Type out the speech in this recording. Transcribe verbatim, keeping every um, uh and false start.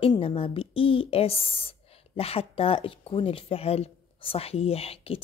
إنما ب E S لحتى يكون الفعل صحيح.